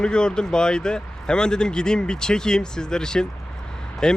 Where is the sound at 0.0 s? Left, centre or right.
Left.